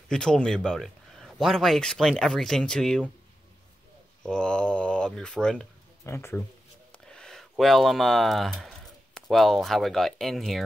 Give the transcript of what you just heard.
He told me about it. Why do I explain everything to you? I'm your friend. Not true. Well, how I got in here.